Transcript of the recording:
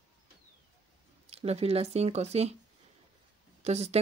La fila 5, sí. Entonces tengo